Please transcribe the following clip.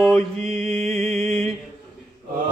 Твої.